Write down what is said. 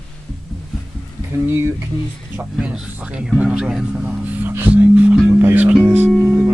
Can you chuck me an extra Fucking about again. Fuck's sake, fucking bass players.